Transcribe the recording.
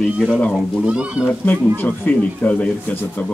Végére lehangolódott, mert megint csak félig telve érkezett a.